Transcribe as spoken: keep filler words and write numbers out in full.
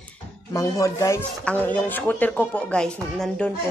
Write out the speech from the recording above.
Manghod, guys. Ang yung scooter ko po, guys, nandun po.